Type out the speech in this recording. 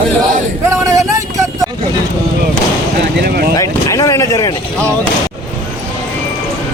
ప్రణవన నాయకత్వం. అయినా జరగండి.